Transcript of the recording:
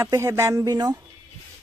पे है बैम्बिनो।